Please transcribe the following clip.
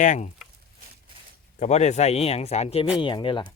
ง ก็บ่ได้ใส่อีหยังสารเคมีอีหยังเด้ล่ะ